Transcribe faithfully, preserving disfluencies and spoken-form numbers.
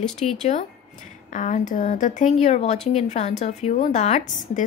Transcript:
English teacher, and uh, the thing you're watching in front of you, that's this.